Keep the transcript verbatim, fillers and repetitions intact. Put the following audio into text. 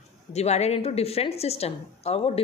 Divided into different system, और वो।